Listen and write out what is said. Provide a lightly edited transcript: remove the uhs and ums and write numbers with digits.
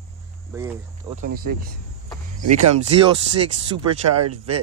But yeah, 026. It becomes Z06 supercharged vet.